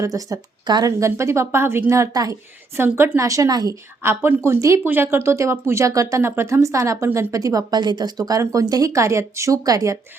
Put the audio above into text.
करत असतात, कारण गणपती बाप्पा हा विघ्नहर्ता आहे, संकटनाशन आहे. आपण कोणतीही पूजा करतो तेव्हा पूजा करताना प्रथम स्थान आपण गणपती बाप्पाला देत असतो, कारण कोणत्याही कार्यात, शुभ कार्यात.